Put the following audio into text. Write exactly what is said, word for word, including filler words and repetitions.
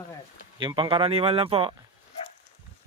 Yung pangkaraniwan lang po.